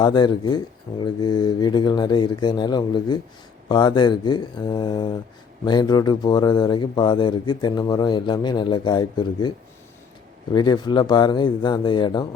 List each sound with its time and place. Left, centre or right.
0.0 s speech: centre
10.5 s speech: centre